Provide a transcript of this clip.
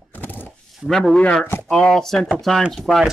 Remember, we are all Central Times, 5